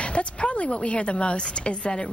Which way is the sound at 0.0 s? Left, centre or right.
Left.